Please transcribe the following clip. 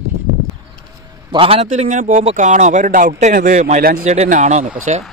വാഹനത്തിൽ ഇങ്ങനെ പോകുമ്പോൾ കാണും, അപ്പോൾ ഒരു ഡൗട്ട് ഇത് മൈലാഞ്ചി ചെടി തന്നെ ആണോ എന്ന്. പക്ഷേ